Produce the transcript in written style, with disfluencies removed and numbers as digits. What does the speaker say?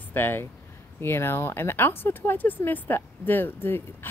Stay, you know. And also too, I just miss the.